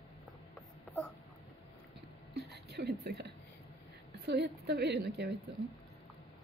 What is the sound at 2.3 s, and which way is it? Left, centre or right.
Whispering, right.